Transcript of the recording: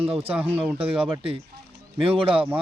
ఉత్సాహంగా ఉంటుంది. కాబట్టి మేము కూడా మా.